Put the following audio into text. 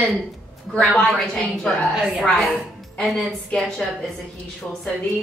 Groundbreaking for us. Oh, yes. Right. And then SketchUp is a huge tool. So